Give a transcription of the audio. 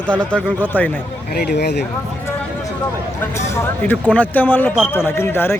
তাহলে তো কোনো কথাই নাই। রেডি হয়ে যাবে। একটু কোনাতে মারলে পারতো না, কিন্তু ডাইরেক্ট।